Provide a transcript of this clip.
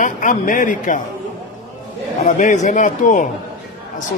América. Parabéns, Renato.